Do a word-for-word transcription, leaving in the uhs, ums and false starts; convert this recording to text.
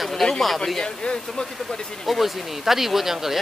Di rumah belinya? Ya, semua kita buat di sini. Oh, buat di sini. Tadi buatnya, Uncle ya?